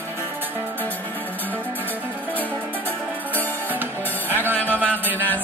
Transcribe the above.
I climb a mountain, I